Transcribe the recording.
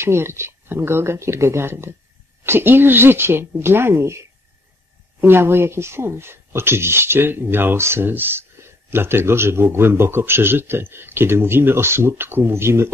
Śmierć Van Gogha, Kierkegaarda. Czy ich życie dla nich miało jakiś sens? Oczywiście miało sens, dlatego że było głęboko przeżyte. Kiedy mówimy o smutku, mówimy